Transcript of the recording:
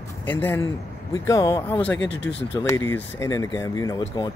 And then we go, I was like introducing to ladies, and then again, you know what's going.